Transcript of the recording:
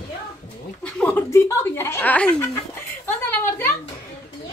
Mordió ya. Ay. ¿Dónde la mordió?